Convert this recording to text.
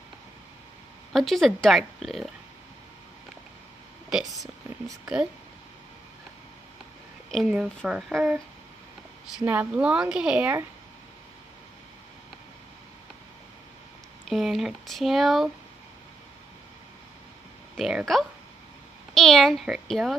I'll choose a dark blue. This one's good. And then for her, she's gonna have long hair. And her tail. There we go. And her ears.